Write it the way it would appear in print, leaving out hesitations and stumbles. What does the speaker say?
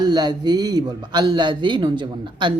আল্লাযী বলবা, আল্লাযী নুন জবর না।